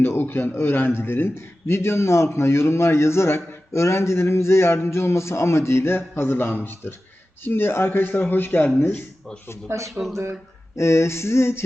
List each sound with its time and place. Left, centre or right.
0.2 s a man's voice: left
9.6 s speech: right
10.8 s a man's voice: left